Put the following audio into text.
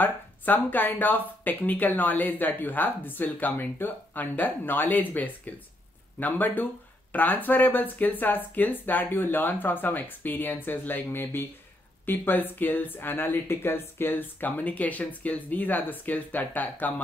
Some kind of technical knowledge that you have, this will come into under knowledge-based skills. Number two, transferable skills are skills that you learn from some experiences, like maybe people skills, analytical skills, communication skills. These are the skills that come